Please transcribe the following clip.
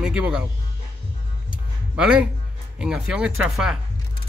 Me he equivocado. ¿Vale? En acción extra fast.